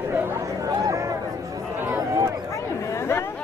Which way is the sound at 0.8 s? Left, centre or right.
Right.